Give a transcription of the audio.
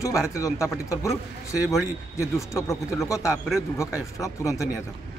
ଭାରତୀୟ ଜନତା ପାର୍ଟି ତରଫରୁ ସେଭଳି ଯେ ଦୁଷ୍ଟ ପ୍ରକୃତିର ଲୋକ, ତାପରେ ଦୃଢ଼ କାର୍ଯ୍ୟାନୁଷ୍ଠାନ ତୁରନ୍ତ ନିଆଯାଉ।